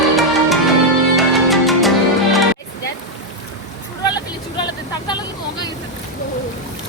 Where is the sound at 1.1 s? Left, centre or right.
Centre.